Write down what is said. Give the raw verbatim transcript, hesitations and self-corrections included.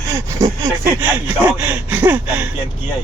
จักสิหยังอีกดอกนี่อยากเปลี่ยนเกียร์.